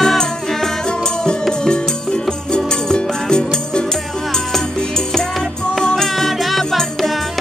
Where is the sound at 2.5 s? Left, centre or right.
Centre.